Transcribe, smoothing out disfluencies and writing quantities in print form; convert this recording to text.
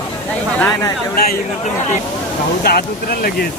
नाही नाही, तेवढी नाही, ही मोठी मोठी. भाऊचा हात उतरेल लगेच.